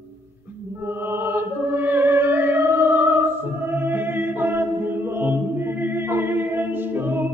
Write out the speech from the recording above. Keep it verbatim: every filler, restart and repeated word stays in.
But will you say that you love me and show